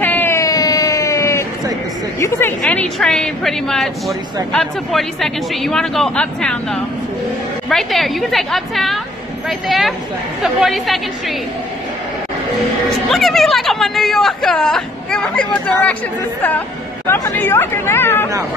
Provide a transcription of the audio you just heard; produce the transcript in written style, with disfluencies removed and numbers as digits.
Take You can take any train pretty much up to 42nd Street. You want to go uptown though. Right there. You can take uptown right there to 42nd Street. Look at me like I'm a New Yorker. Giving people directions and stuff. I'm a New Yorker now.